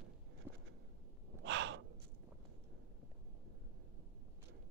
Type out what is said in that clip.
Wow.